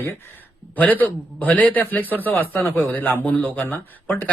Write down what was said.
भले त्या फ्लेक्सवरचा वाचता नको होते लांबून लोकांना, पण.